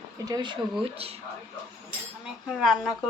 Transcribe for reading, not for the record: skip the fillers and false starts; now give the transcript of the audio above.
এটাও সবুজ। আমি এখন রান্না করব।